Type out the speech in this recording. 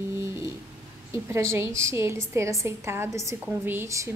E pra gente, eles ter aceitado esse convite.